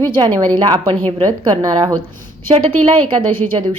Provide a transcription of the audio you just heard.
जानेवारीला आपण हे व्रत करणार आहोत. षटतिला एकादशीच्या दिवशी.